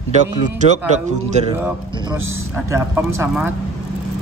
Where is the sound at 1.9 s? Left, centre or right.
Centre.